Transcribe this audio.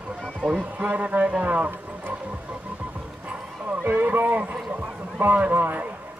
Oh, he's shredding right now. Abel Barnhart.